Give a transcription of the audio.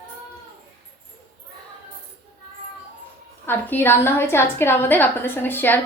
আর কি রান্না হয়েছে আজকের আমাদের আপনাদের সঙ্গে শেয়ার।